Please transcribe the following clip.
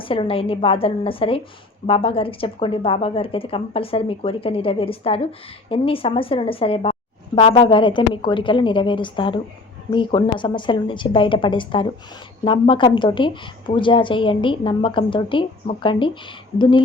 సమస్యలున్నా, ఎన్ని బాధలున్నా సరే బాబా గారికి చెప్పుకోండి. బాబా గారికి అయితే కంపల్సరీ మీ కోరిక నెరవేరుస్తారు. ఎన్ని సమస్యలున్నా సరే బాబా గారు అయితే మీ కోరికలు నెరవేరుస్తారు. మీకున్న సమస్యల నుంచి బయటపడేస్తారు. నమ్మకంతో పూజ చేయండి, నమ్మకంతో మొక్కండి. దుని.